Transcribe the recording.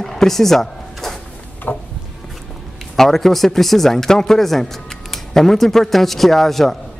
Precisar. A hora que você precisar. Então, por exemplo, é muito importante que haja